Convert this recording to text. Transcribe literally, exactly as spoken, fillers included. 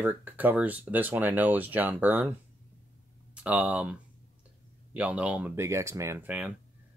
Favorite covers. This one I know is John Byrne. Um, y'all know I'm a big X-Men fan.